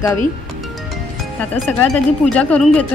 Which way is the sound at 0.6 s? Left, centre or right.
Centre.